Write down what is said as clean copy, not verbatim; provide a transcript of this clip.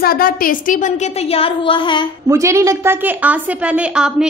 ज्यादा टेस्टी बनके तैयार हुआ है। मुझे नहीं लगता कि आज से पहले आपने